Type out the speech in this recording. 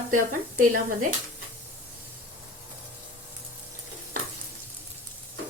आपण तेलामध्ये.